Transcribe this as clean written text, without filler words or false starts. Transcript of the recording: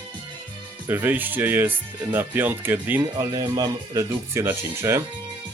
Wyjście jest na piątkę DIN, ale mam redukcję na cincze.